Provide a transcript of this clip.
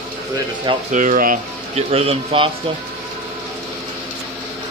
So that just helps her get rid of them faster.